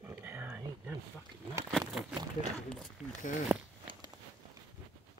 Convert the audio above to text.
I ain't done fucking nothing. Because it took me about 3 turns.